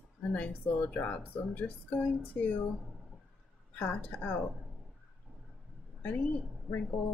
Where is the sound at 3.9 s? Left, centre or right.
Left.